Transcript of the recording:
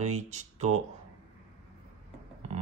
1と。